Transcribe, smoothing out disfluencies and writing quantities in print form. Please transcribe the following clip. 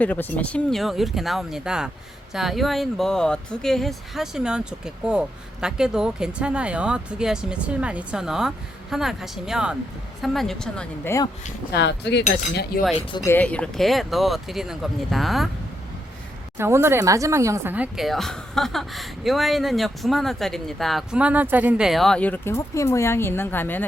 를 보시면 16 이렇게 나옵니다. 자, 이 아이는 뭐 두 개 하시면 좋겠고 낱개도 괜찮아요. 두 개 하시면 72,000원, 하나 가시면 36,000원인데요. 자, 두 개 가시면 이 아이 두 개 이렇게 넣어 드리는 겁니다. 자, 오늘의 마지막 영상 할게요. 이 아이는요 9만원짜리입니다. 9만원짜리인데요. 이렇게 호피 모양이 있는가 하면